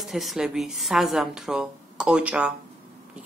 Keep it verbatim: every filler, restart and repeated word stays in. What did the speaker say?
თესლები, საზამთრო, კოჭა.